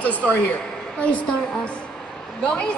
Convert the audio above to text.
The store here? Toys R Us. Go.